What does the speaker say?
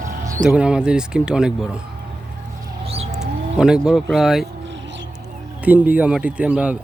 দেখুন আমাদের স্কিমটা অনেক বড়, অনেক বড়, প্রায় 3 বিঘা মাটিতে আমরা।